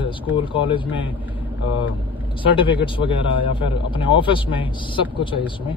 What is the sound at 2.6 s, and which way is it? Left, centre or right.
Speech, centre.